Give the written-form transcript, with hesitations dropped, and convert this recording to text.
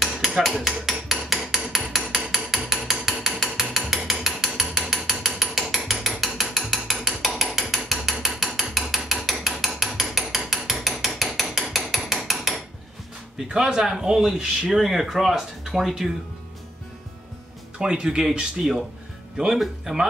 to cut this with. Because I'm only shearing across 22 gauge steel, the only amount